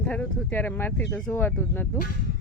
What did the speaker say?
થતું હતું ત્યારે મારથી તો જોવાતું જ નહોતું.